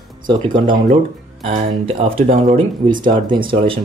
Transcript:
So click on download, and after downloading we'll start the installation